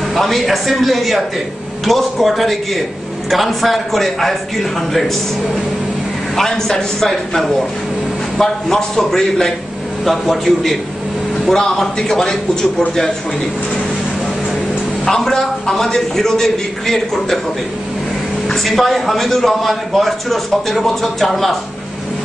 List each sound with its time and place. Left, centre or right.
0.1 s a man's voice: centre
6.3 s a man's voice: centre
15.0 s a man's voice: centre
18.5 s a man's voice: centre